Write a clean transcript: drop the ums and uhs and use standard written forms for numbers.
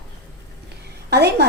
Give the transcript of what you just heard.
அதே மாதிரி.